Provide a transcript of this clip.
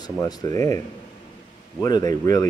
So much to them. What are they really?